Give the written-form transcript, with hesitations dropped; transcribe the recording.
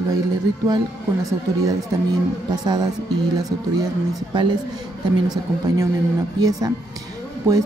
Baile ritual con las autoridades también pasadas y las autoridades municipales también nos acompañaron en una pieza. Pues.